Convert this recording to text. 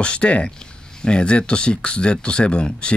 して、Z6、Z7 シ